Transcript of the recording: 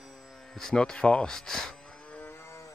It's not fast.